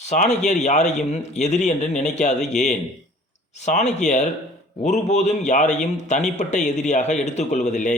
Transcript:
சாணக்கியர் யாரையும் எதிரி என்று நினைக்காது ஏன்? சாணக்கியர் ஒருபோதும் யாரையும் தனிப்பட்ட எதிரியாக எடுத்துக்கொள்வதில்லை.